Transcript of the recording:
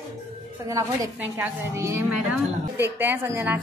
संजना को देखते हैं क्या कर रही है मैडम, देखते हैं संजना।